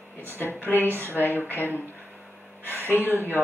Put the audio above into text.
It's the place where you can feel your